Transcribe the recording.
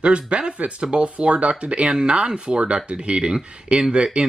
There's benefits to both floor ducted and non-floor ducted heating in